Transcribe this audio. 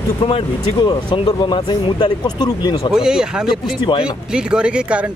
त्यो प्रमाण भेटेको सन्दर्भमा चाहिँ मुद्दाले कस्तो रूप लिन सक्छ? यही हामीले प्लिड गरेकै कारण।